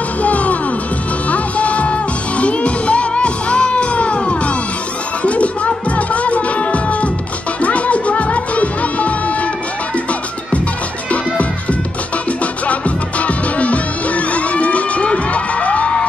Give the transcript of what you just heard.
Ya, ada tim BSA. Tim sampah mana? Mana suara tim sampah?